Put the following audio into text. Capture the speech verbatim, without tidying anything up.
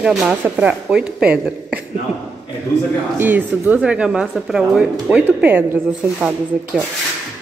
Argamassa para oito pedras. Não, é duas argamassas. Isso, duas argamassas para oito pedras assentadas aqui, ó.